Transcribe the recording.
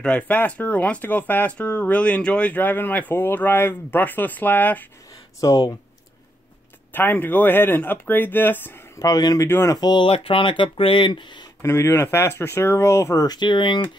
Drive faster, wants to go faster, really enjoys driving my four-wheel drive brushless slash. So time to go ahead and upgrade this. Probably going to be doing a full electronic upgrade. Going to be doing a faster servo for steering.